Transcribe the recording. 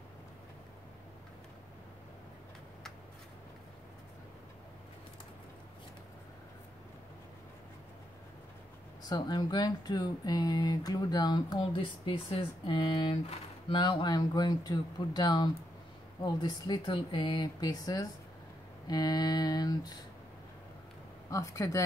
So I'm going to glue down all these pieces, and now I'm going to put down all these little pieces, and after that.